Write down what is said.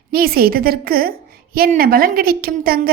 நீ செய்ததற்கு என்ன பலன் கிடைக்கும் தங்க?